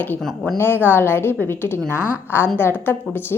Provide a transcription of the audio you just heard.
ஆக்கிக்கணும். 1.25 அடி இப்போ விட்டுட்டிங்கன்னா அந்த இடத்த பிடிச்சி.